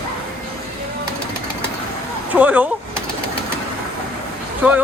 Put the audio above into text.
좋아요. 좋아요.